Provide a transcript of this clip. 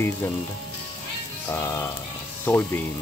Seasoned soybean.